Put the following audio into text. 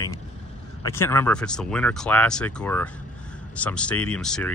I can't remember if it's the Winter Classic or some stadium series.